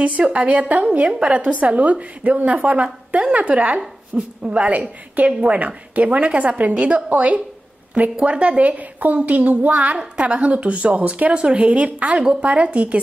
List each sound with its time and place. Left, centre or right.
0.0 s a woman's voice: right
4.1 s a woman's voice: centre